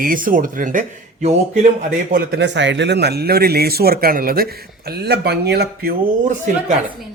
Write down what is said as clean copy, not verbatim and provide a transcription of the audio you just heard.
Lace കൊടുത്തിട്ടുണ്ട്. യോക്കിലും അതേപോലെ തന്നെ സൈഡിലും നല്ലൊരു ലേസ് വർക്കാണുള്ളത്. നല്ല ഭംഗിയുള്ള പ്യൂർ സിൽക്കാണ്.